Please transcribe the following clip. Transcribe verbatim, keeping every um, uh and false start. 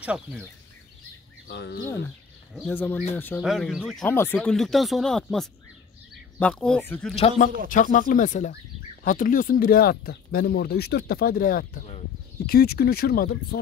Çatmıyor. Aynen. Yani ne zaman ne yaşar. Her gün de uçuyor. Ama söküldükten sonra atmaz. Bak o Ya söküldükten çakmak, sonra atmaz. Çakmaklı mesela. Hatırlıyorsun direğe attı. Benim orada üç dört defa direğe attı. Evet. iki üç gün uçurmadım. Sonra